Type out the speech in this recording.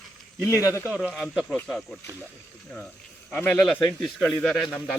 ಇಲ್ಲಿರೋದಕ್ಕೆ ಅವರು ಅಂಥ ಪ್ರೋತ್ಸಾಹ ಕೊಡ್ತಿಲ್ಲ. ಆಮೇಲೆಲ್ಲ ಸೈಂಟಿಸ್ಟ್ಗಳಿದ್ದಾರೆ ನಮ್ದು.